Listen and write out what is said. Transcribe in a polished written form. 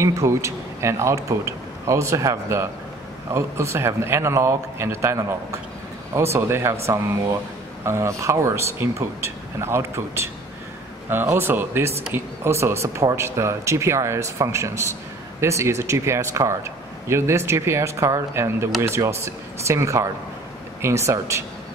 Input and output also have the analog and Dynalock. Also, they have some more powers input and output. Also, this also supports the GPRS functions. This is a GPS card. Use this GPS card and with your SIM card insert.